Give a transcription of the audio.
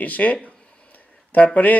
এসে তারপরে।